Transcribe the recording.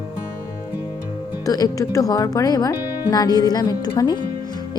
তো একটু একটু হওয়ার পরে এবার নাড়িয়ে দিলাম একটুখানি।